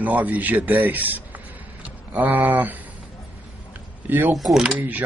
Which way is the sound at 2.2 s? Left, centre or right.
Right.